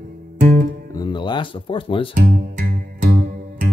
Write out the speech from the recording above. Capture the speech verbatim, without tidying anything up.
And then the last, the fourth one is.